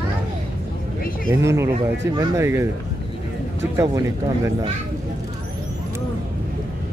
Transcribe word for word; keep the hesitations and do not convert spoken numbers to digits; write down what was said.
내 눈으로 봐야지. 맨날 이게 찍다 보니까 맨날.